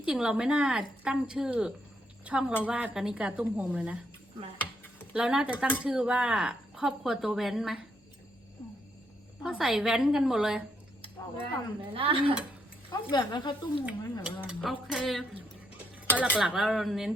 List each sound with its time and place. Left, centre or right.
0.0 s speech: centre
5.1 s speech: centre
9.4 s speech: centre
11.9 s speech: right
12.9 s speech: centre
13.8 s speech: centre